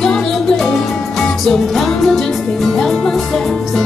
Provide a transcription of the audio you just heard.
Gonna play. Sometimes I just can't help myself.